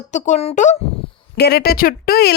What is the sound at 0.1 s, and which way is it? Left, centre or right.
Speech, left.